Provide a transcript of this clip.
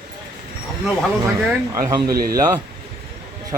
আপনারা ভালো থাকেন। আলহামদুলিল্লাহ।